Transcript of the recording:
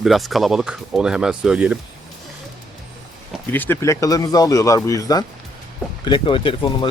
Biraz kalabalık, onu hemen söyleyelim. Girişte plakalarınızı alıyorlar bu yüzden. Plaka ve telefon numarası.